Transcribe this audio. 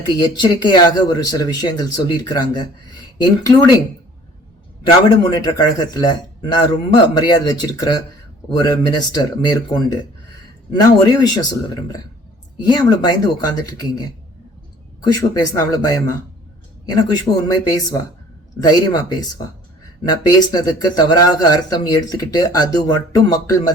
எச்சரிக்கையாக ஒரு சில விஷயங்கள் சொல்லியிருக்கிறாங்க. இன்க்ளூடிங் திராவிட முன்னேற்ற கழகத்தில் நான் ரொம்ப மரியாதை வச்சிருக்கிற ஒரு மினிஸ்டர் மேற்கொண்டு நான் ஒரே விஷயம் சொல்ல விரும்புகிறேன். ஏன் அவ்வளோ பயந்து உட்காந்துட்டு இருக்கீங்க? குஷ்பு பேசினா அவ்வளோ பயமா? ஏன்னா குஷ்பு உண்மை பேசுவா, தைரியமாக பேசுவா. நான் பேசினதுக்கு தவறாக அர்த்தம் எடுத்துக்கிட்டு அது மட்டும் மக்கள்.